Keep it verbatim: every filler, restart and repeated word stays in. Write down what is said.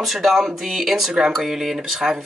Amsterdam. Die Instagram kan jullie in de beschrijving.